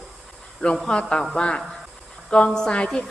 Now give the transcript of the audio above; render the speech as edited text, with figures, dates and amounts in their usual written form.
หลวงพ่อตอบว่า กองทรายที่